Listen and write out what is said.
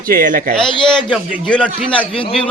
এলাকায় এই যে যেগুলো টিনা যেগুলো।